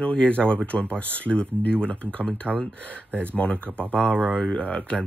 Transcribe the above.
He is, however, joined by a slew of new and up-and-coming talent. There's Monica Barbaro, Glenn